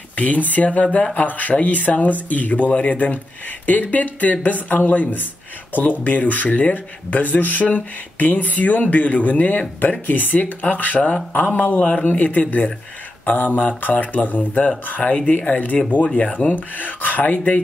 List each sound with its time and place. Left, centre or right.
0.1 s speech: left